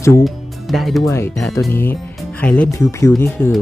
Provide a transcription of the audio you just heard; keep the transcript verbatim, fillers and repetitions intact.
จุกได้ด้วยนะฮะตัวนี้ใครเล่นพิวๆนี่คือ